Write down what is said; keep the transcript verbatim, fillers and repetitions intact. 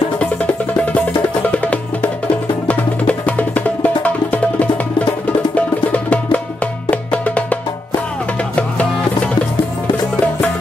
(no speech)